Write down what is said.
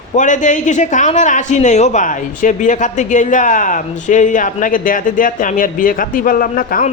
পরে দেখি কি সে খাওন আর আসি নেই। ও ভাই, সে বিয়ে খাতে গেলাম, সেই আপনাকে দেয়াতে দেয়াতে আমি আর বিয়ে খাতেই পারলাম না, খাওন।